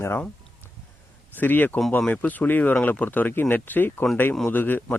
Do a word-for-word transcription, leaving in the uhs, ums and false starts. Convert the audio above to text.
நிறம், சிறிய கொம்பு அமைப்பு. சுழி விவரங்களை பொறுத்த வரைக்கும் நெற்றி, கொண்டை, முதுகு.